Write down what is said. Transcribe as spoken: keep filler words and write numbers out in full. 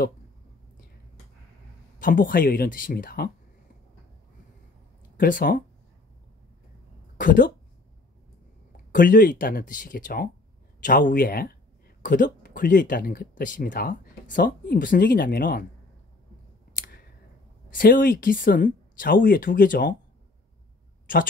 반복하여 이런 뜻입니다. 그래서 거듭 걸려 있다는 뜻이겠죠. 좌우에 거듭 걸려 있다는 뜻입니다. 그래서 무슨 얘기냐면은 새의 깃은 좌우에 두 개죠. 좌측.